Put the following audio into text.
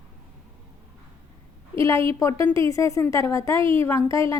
ఇలా ఈ పొట్టును తీసేసిన తర్వాత ఈ వంకాయలు.